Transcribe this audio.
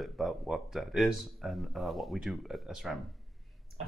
About what that is and what we do at SRAM.